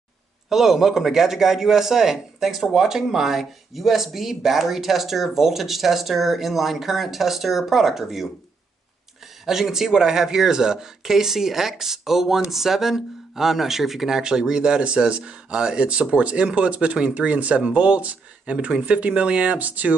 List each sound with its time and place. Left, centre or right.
0.5 s a man's voice: centre
9.5 s speech: centre; by 20.0 s right